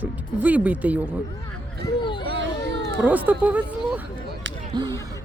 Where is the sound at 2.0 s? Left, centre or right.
Left.